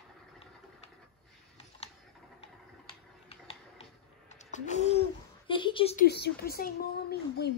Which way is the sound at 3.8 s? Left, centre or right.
Left.